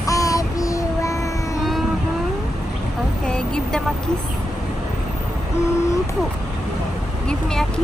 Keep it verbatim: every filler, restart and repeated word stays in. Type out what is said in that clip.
Everyone. Mm-hmm. Okay, give them a kiss. Mm, Give me a kiss.